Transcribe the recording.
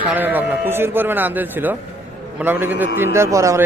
ষাঁড় বকনা প্রচুর পরিমাণে আমদানি ছিল মোটামুটি, কিন্তু 3টার পর আমরা।